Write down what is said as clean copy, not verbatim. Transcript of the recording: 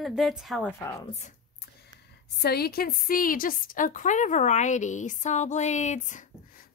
The telephones. So you can see just quite a variety. Saw blades.